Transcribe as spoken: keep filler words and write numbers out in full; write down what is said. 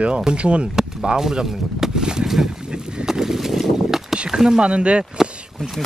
곤충은 마음으로 잡는 거예요. 시크는 많은데 곤충이.